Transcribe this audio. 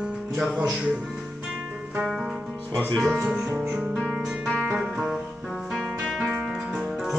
Джархоши. Спасибо.